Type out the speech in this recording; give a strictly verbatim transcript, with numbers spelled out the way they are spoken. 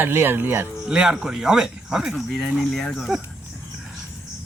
Layer layer. Layer করি, হবে হবে। বিরিয়ানি লেয়ার করবো।